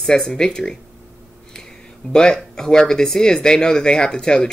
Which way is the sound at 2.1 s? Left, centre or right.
Centre.